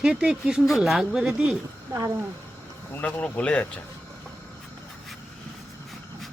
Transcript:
খেতে কি সুন্দর লাগবে রে দি। দারুণ। কুমড়া পুরো গলে যাচ্ছে।